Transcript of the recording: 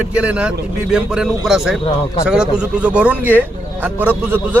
केले ना, ती BBM पर्यंत उकरा साहेब. सगळं तुझं तुझं भरून घे आणि परत तुझं तुझं.